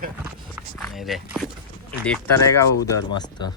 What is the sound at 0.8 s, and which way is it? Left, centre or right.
Speech, centre.